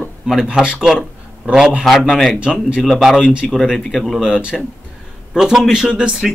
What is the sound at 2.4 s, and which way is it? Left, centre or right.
Speech, right.